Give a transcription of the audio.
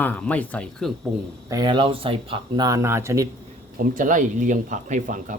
ไม่ใส่เครื่องปรุง แต่เราใส่ผักนานาชนิด ผมจะไล่เรียงผักให้ฟังครับ